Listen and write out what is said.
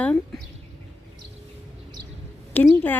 Chín.